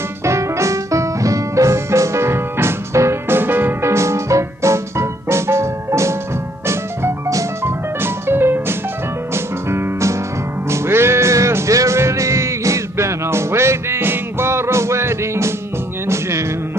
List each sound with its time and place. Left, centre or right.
0.2 s music: right
3.9 s music: right
8.0 s music: right